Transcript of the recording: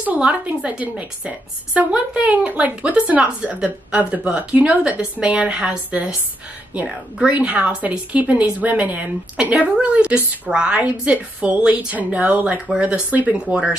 A lot of things that didn't make sense. So one thing, like with the synopsis of the book, you know that this man has this, you know, greenhouse that he's keeping these women in. It never really describes it fully to know like where the sleeping quarters